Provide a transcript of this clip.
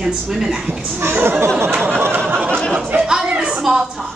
Against Women Act. On to the small talk.